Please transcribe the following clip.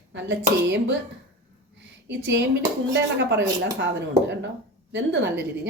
നല്ല ചേമ്പ്, ഈ ചേമ്പിന്റെ കുണ്ടെന്നൊക്കെ പറയുമല്ലോ, സാധനമുണ്ട് കണ്ടോ, വെന്ത് നല്ല രീതി.